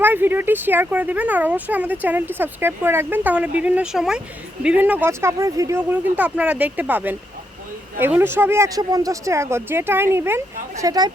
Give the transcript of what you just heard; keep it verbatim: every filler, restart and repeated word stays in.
সবাই ভিডিওটি শেয়ার করে দেবেন আর অবশ্যই আমাদের চ্যানেলটি সাবস্ক্রাইব করে রাখবেন, তাহলে বিভিন্ন সময় বিভিন্ন গজ কাপড়ের ভিডিওগুলো কিন্তু আপনারা দেখতে পাবেন। এগুলো সবই একশো পঞ্চাশ টাকা গজ, যেটাই নেবেন সেটাই।